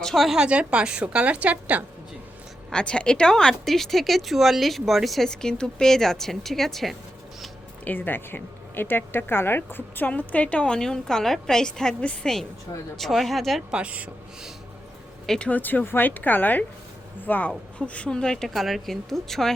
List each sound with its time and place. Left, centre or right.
0.0 s a woman's voice: centre
0.3 s a woman's voice: centre
2.7 s a woman's voice: centre
7.9 s speech: left
10.1 s a woman's voice: left
13.0 s a woman's voice: centre
13.7 s a woman's voice: centre
15.4 s a woman's voice: left
18.4 s a woman's voice: centre